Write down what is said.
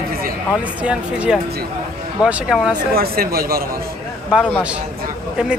Friesian. Holstein Friesian. জি। বয়সে কেমন আছে? বয়স সেম বয়স, 12 মাস। 12 মাস। এমনি।